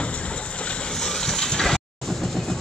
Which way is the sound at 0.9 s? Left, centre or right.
Centre.